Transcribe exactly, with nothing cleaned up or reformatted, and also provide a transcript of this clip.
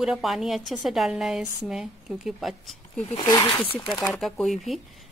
पूरा पानी अच्छे से डालना है इसमें, क्योंकि क्योंकि कोई भी किसी प्रकार का कोई भी।